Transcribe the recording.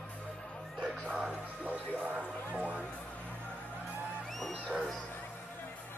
Takes on mosey arm Bourne, who says.